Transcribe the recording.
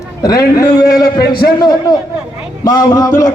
2000 pension మా వృద్ధుల.